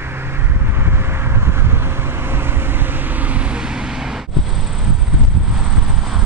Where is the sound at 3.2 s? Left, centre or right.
Right.